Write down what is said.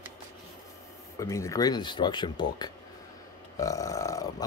I mean, the great instruction book.